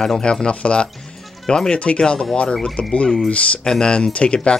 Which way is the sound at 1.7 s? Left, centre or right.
Left.